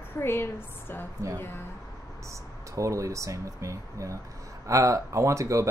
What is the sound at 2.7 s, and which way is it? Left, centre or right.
Speech, right.